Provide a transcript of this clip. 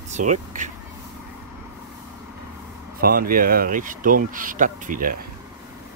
Zurück fahren wir Richtung Stadt wieder.